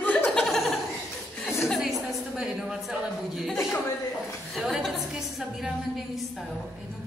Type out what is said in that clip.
Nejsem si jistá, jestli to bude inovace, ale budiž. Teoreticky si zabíráme dvě místa, jo? Jedno.